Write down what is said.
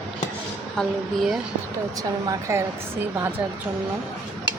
আলু দিয়ে এটা হচ্ছে আমি মাখায় রাখছি ভাজার জন্য।